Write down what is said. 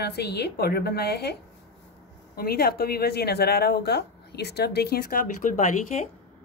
से ये पाउडर बनवाया है। उम्मीद है आपको व्यूअर्स ये नज़र आ रहा होगा। ये स्टफ़ देखें इसका बिल्कुल बारीक है।